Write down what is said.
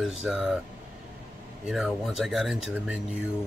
Was, you know, once I got into the menu,